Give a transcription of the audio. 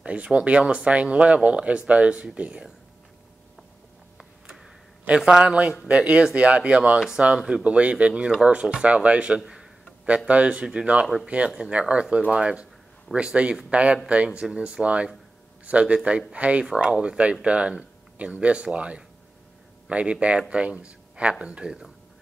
They just won't be on the same level as those who did. And finally, there is the idea among some who believe in universal salvation that those who do not repent in their earthly lives receive bad things in this life so that they pay for all that they've done in this life. Maybe bad things happen to them.